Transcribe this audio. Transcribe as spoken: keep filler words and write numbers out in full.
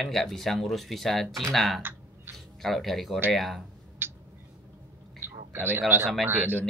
Nggak bisa ngurus visa Cina kalau dari Korea. Tapi Oke, siap, siap, kalau sampean di Mas.